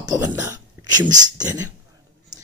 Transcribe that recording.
ಪಾಪವನ್ನು ಕ್ಷಮಿಸಿದ್ದೇನೆ.